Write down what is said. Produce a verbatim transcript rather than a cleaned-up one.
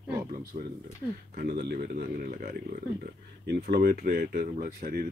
Problems വരുന്നുണ്ട്, കണ്ണ് തള്ളി വരുന്ന അങ്ങനെയുള്ള കാര്യങ്ങൾ വരുന്നുണ്ട്. ഇൻഫ്ലമേറ്ററി ആയിട്ട് നമ്മുടെ ശരീരത്തിൽ.